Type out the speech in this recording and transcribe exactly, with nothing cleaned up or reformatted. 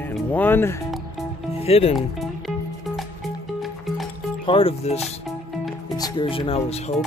And one hidden part of this excursion I was hoping.